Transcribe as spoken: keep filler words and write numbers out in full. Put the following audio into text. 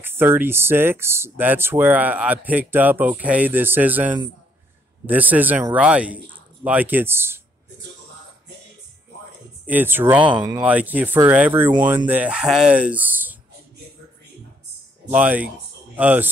thirty-six, that's where I, I picked up, okay, this isn't, this isn't right. Like, it's, it's wrong. Like, for everyone that has like a